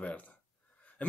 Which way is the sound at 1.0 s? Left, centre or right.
Left.